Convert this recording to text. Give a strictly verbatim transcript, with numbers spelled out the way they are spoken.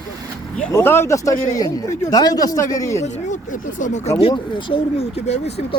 Ну, Я- он- дай удостоверение. Слушай, он придет, Дай шаурму с тобой удостоверение. Возьмет, это самое, как Кого? Где- э, шаурмы у тебя, и вы с ним там.